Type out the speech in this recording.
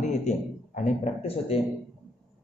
येते आणि प्रॅक्टिस होते.